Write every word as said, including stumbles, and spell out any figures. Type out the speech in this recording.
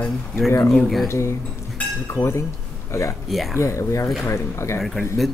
You're the new guy. Recording? Okay. Yeah. Yeah, we are recording. Okay. Recording. But